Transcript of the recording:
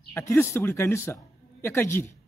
At least buri kanisa eka giri.